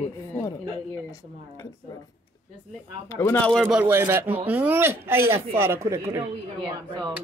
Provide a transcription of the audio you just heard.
In the area tomorrow. So just I'll We're not worried about what that. Hey, yeah, father, could. Yeah, so.